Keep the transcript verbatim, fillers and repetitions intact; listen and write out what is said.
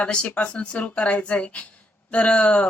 एकादशीपासून सुरू करायचंय. तर.